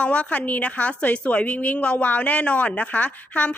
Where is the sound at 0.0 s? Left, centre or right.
Left.